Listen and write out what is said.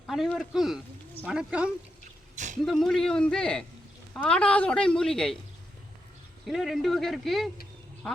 அனைவருக்கும் வணக்கம். இந்த மூலிகை வந்து ஆடாதொடை மூலிகை. இதில் ரெண்டு வகை இருக்குது.